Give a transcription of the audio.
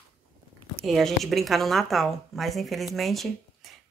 E a gente brincar no Natal. Mas, infelizmente,